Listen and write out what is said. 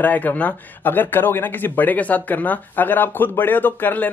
Try करना, अगर करोगे ना किसी बड़े के साथ करना, अगर आप खुद बड़े हो तो कर लेना।